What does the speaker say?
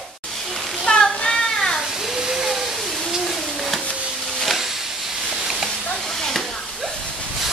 เป่ามาก